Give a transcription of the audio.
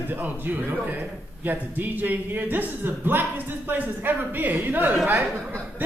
Oh, Jewish, okay. You got the DJ here. This is the blackest this place has ever been. You know that, right?